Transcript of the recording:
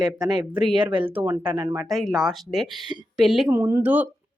లేపుతాను. Every year వెళ్తూ ఉంటాననమాట. ఈ లాస్ట్ డే పెళ్ళికి ముందు.